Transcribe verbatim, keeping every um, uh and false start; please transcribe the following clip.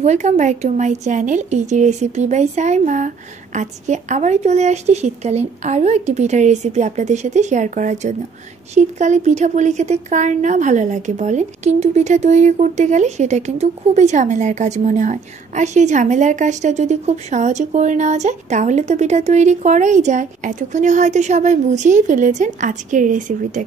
Welcome back to my channel Easy Recipe by Saima. আজকে আবারও চলে আসছি শীতকালীন আরও একটি পিঠার রেসিপি আপনাদের সাথে শেয়ার করার জন্য। শীতকালে পিঠা পুলি খেতে কার না ভালো লাগে বলেন, কিন্তু পিঠা তৈরি করতে গেলে সেটা কিন্তু খুবই ঝামেলার কাজ মনে হয়। আর সেই ঝামেলার কাজটা যদি খুব সহজে করে নেওয়া যায় তাহলে তো পিঠা তৈরি করাই যায়। এতক্ষণে হয়তো সবাই বুঝেই ফেলেছেন আজকের রেসিপিটা।